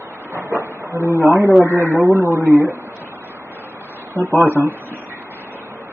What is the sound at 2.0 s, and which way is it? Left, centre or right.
Speech, right.